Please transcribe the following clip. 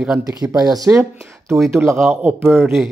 Khan dikhi pai ase. To etu laga opor te.